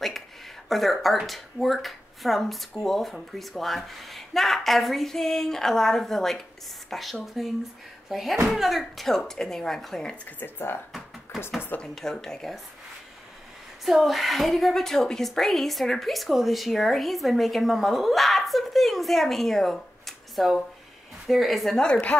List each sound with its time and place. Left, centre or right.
0.7 s a woman's voice: centre
10.2 s speech: left
11.3 s a sound: centre
11.8 s a woman's voice: centre
13.8 s a woman's voice: centre